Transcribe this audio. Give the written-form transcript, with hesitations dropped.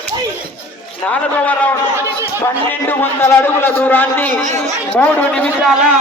నాలుగవ రౌండ్ 1200 అడుగుల దూరాన్ని 3 నిమిషాల.